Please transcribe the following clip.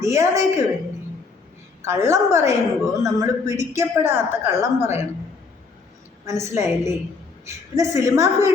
മര്യാദയൊക്കെ വേണ്ടേ? കള്ളം പറയുമ്പോൾ നമ്മൾ പിടിക്കപ്പെടാത്ത കള്ളം പറയണം, മനസ്സിലായില്ലേ? പിന്നെ സിനിമാ ഫീൽഡ്.